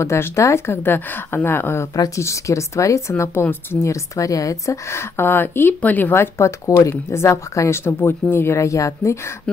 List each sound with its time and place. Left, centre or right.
0.0 s a woman's voice: left
2.1 s a woman's voice: left